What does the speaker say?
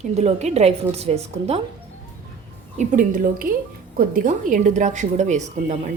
ఇందులోకి dry fruits వేసుకుందాం. ఇప్పుడు ఇందులోకి కొద్దిగా ఎండు ద్రాక్ష కూడా వేసుకుందామండి.